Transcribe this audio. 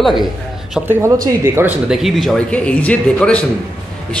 লাগে। সব থেকে ভালো হচ্ছে এই ডেকোরেশনটা, দেখিয়ে দিই সবাইকে। এই যে ডেকোরেশন, এই।